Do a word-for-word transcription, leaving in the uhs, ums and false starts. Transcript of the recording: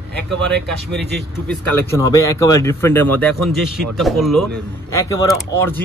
একেবারে কাশ্মীরি যে two piece collection হবে, একেবারে ডিফারেন্টের মধ্যে। এখন যে শীতটা পড়লো, একেবারে অরিজিনাল।